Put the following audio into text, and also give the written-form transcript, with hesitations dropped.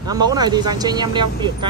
Mẫu này thì dành cho anh em leo tỉa cành.